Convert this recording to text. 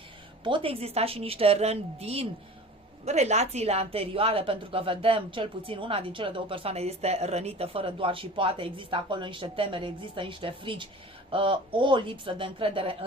Pot exista și niște răni din relațiile anterioare, pentru că vedem cel puțin una din cele două persoane este rănită fără doar și poate, există acolo niște temere, există niște frici, o lipsă de încredere.